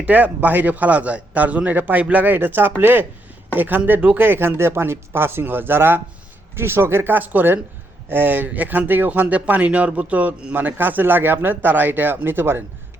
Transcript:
এটা বাইরে ফেলা যায়, তার জন্য এটা পাইপ লাগায়, এটা চাপলে এখান দিয়ে ঢুকে এখান দিয়ে পানি পাসিং হয়। যারা কৃষকের কাজ করেন, এখান থেকে ওখান থেকে পানি নেওয়ার মতো মানে কাজে লাগে আপনার, তারা এটা নিতে পারেন।